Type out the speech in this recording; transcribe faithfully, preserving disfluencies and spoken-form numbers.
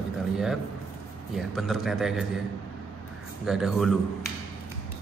Kita lihat, ya bener ternyata ya guys ya, nggak ada holo.